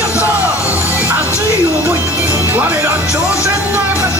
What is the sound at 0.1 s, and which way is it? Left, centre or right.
Music, right.